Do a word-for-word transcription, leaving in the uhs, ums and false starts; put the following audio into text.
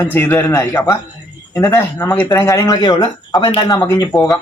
ചെയ്തു തരുന്നതായിരിക്കും. അപ്പം ഇന്നത്തെ നമുക്ക് ഇത്രയും കാര്യങ്ങളൊക്കെ ഉള്ളൂ. അപ്പോൾ എന്തായാലും നമുക്ക് ഇനി പോകാം.